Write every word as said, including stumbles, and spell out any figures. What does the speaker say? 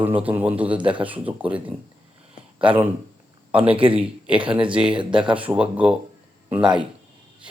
নতুন বন্ধুদের দেখার সুযোগ করে দিন, কারণ অনেকেরই এখানে যে দেখার সৌভাগ্য নাই।